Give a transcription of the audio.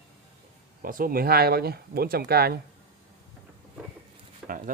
Mã số 12 các bác nhé, 400k nhé. Đấy, rất.